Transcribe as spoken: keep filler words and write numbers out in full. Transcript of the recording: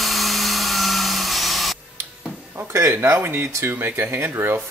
Okay, now we need to make a handrail.